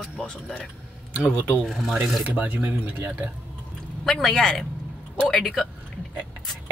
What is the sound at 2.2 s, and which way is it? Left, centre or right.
Speech, right.